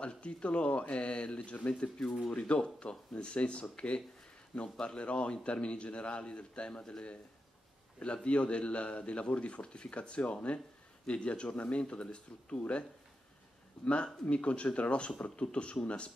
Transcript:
Al titolo è leggermente più ridotto, nel senso che non parlerò in termini generali del tema dell'avvio dei lavori di fortificazione e di aggiornamento delle strutture, ma mi concentrerò soprattutto su un aspetto.